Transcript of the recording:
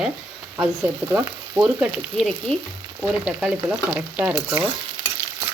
அது சேர்த்துக்கலாம். ஒரு கட்டு கீரைக்கு ஒரு தக்காளி பழம் கரெக்டாக இருக்கும்.